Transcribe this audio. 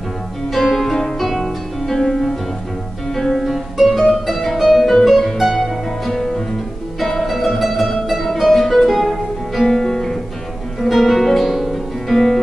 (no speech)